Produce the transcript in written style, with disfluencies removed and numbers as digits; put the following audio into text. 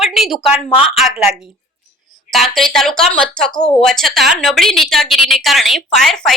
કાપડની દુકાનમાં આગ લાગી. કાંકરેજ તાલુકા મથક હોવા છતાં નબળી નેતાગીરીને કારણે ફાયર.